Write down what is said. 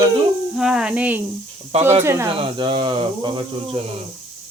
হ্যাঁ, নেই। পাখা চলছে না, যা পাখা চলছে না।